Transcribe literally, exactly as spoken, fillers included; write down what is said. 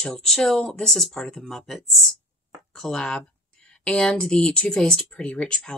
Chill Chill. This is part of the Muppets collab. And the Too Faced Pretty Rich palette.